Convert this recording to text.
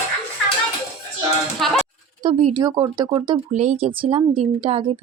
তো ভিডিও করতে করতে ভুলেই গেছিলাম ডিমটা আগে।